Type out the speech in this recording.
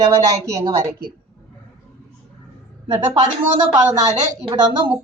ലെവലാക്കി അങ്ങ് വരയ്ക്കും. എന്നിട്ട് 13 14 ഇവിടെ ഒന്ന്.